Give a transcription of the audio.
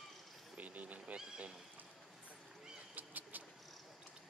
Ini beta tengok.